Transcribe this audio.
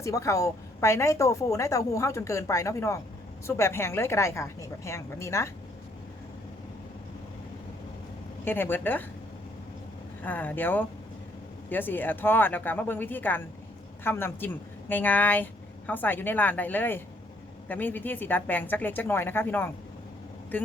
สิบ่เข้าไปในโตฟูในเต้าหู้เฮาจนเกินไปเนาะพี่น้องซุปแบบแห้งเลยก็ได้ค่ะ นี่แบบแห้งแบบนี้นะ เฮ็ดให้เบิดเด้อ เดี๋ยวสิทอดแล้วก็มาเบิ่งวิธีการทำน้ำจิ้มง่ายๆเฮาใส่อยู่ในร้านได้เลย แต่มีวิธีสิดัดแปลงจักเล็กจักน้อยนะคะพี่น้อง